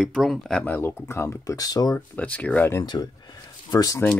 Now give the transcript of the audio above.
April at my local comic book store. Let's get right into it. First thing